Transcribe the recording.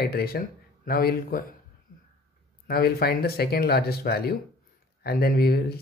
Iteration. Now we'll find the second largest value, and then we will